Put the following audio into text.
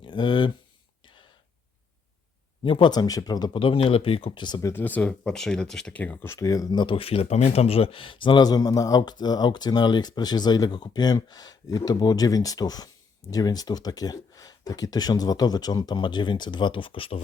Nie opłaca mi się prawdopodobnie, lepiej kupcie sobie, ja sobie patrzę, ile coś takiego kosztuje na tą chwilę. Pamiętam, że znalazłem na aukcję na AliExpressie, za ile go kupiłem i to było 9 stów. 9 stów taki 1000 watowy, czy on tam ma 900 watów, kosztował.